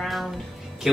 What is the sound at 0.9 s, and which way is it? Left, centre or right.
Speech, centre.